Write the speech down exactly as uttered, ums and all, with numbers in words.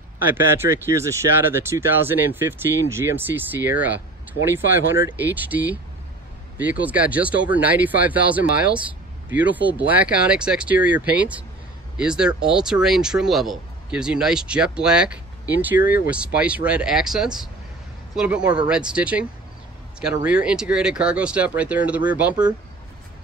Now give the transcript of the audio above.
Hi Patrick, here's a shot of the two thousand fifteen G M C Sierra twenty-five hundred H D. Vehicle's got just over ninety-five thousand miles. Beautiful black onyx exterior paint. Is their all-terrain trim level. Gives you nice jet black interior with spice red accents. A little bit more of a red stitching. It's got a rear integrated cargo step right there into the rear bumper.